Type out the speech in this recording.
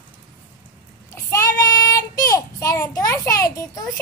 70, 71, 72.